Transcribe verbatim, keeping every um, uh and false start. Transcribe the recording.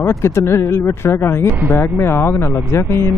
अबे कितने railway track आएंगे, बैग में आग ना लग जाए कहीं।